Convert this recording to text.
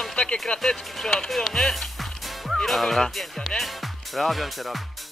Takie krateczki przelatują, nie? I robią się zdjęcia, nie? Robią się, robią.